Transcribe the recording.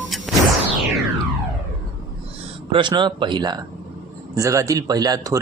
प्रश्न पहिला, जगातील पहिला.